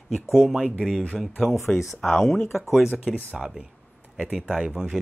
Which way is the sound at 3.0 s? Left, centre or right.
Centre.